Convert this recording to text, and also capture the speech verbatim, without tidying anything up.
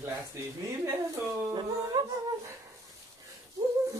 Lass dich nie mehr los.